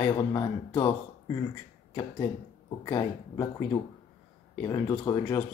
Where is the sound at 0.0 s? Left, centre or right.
Left.